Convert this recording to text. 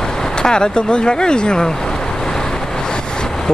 Caralho, tá andando devagarzinho, mano.